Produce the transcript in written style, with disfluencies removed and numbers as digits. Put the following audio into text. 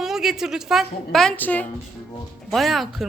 Getir lütfen. Çok mu Bence kızarmış bir bu? Bayağı kırmızı.